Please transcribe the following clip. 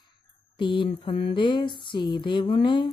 3 फंदे सीधे बुने।